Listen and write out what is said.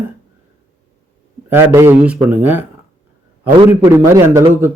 Hair டையை use பண்ணுங்கள். அவுரிப்பொடி மாதிரி அந்தளவுக்கு.